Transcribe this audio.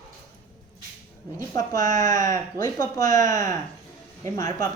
ওই যে পাপা, কই পাপা? এ মার পাপা।